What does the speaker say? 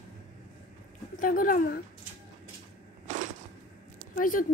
তা করো মা। পাইছত।